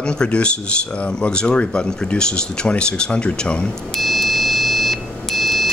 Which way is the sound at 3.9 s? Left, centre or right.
Centre.